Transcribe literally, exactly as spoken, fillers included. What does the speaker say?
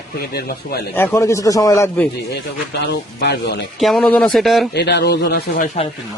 থেকে দেড় মাস সময় লাগবে। এখনো কিছুটা সময় লাগবে। জি, এটা গরুটা আরো বাড়বে অনেক। কেমন ওজন আছে এটার? এটার ওজন আছে ভাই সাড়ে তিন।